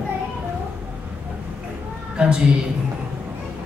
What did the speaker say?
跟住。